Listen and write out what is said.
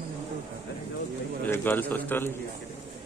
ये girls hostel.